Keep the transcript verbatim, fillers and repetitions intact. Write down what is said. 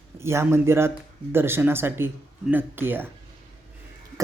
या मंदिरात दर्शनासाठी नक्की या.